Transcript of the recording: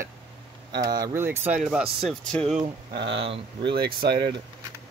Really excited about Civ 2. Really excited.